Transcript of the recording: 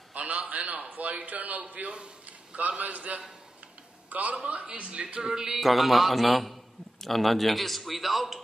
For eternal pure, karma is there. Karma is literally Карма, она анади. It is without.